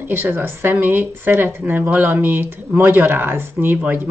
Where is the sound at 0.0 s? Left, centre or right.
Right.